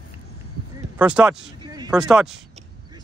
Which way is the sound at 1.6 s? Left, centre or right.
Centre.